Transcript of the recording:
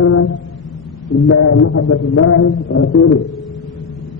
إلا محبة الله ورسوله.